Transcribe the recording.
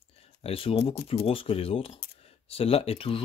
Elle est souvent beaucoup plus grosse que les autres. Celle-là est toujours